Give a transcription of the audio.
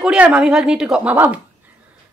করি আর মামি ভাগ্নি একটু মামা।